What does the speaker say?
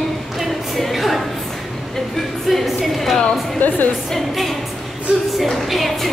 Boots and hunts. And boots and Well, this is and pants. Boots and pants.